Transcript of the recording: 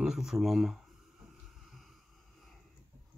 I'm looking for Mama.